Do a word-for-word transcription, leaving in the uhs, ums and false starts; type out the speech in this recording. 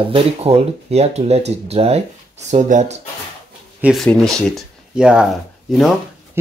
Very cold. He had to let it dry so that he finish it. Yeah, you know.